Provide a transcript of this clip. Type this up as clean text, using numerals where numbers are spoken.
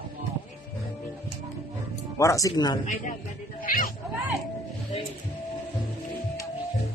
Wara signal.